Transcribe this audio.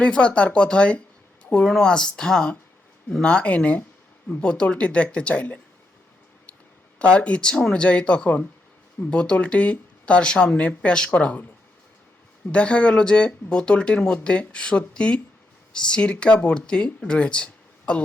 খলিফা তার কথায় পূর্ণ আস্থা না এনে বোতলটি দেখতে চাইলেন। তার ইচ্ছা অনুযায়ী তখন বোতলটি তার সামনে পেশ করা হলো। দেখা গেল যে বোতলটির মধ্যে সত্যি সিরকা ভর্তি রয়েছে।